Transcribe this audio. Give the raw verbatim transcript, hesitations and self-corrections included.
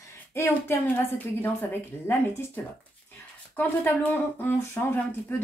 Et on terminera cette guidance avec l'améthyste love. Quant au tableau, on change un petit peu.